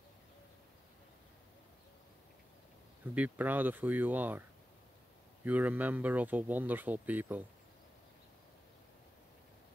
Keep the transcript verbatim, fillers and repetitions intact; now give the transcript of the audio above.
And be proud of who you are. You're a member of a wonderful people.